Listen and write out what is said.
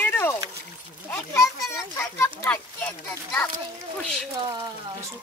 É que se lo saca.